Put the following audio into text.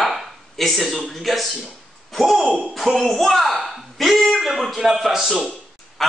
Et ses obligations pour promouvoir Vive le Burkina Faso.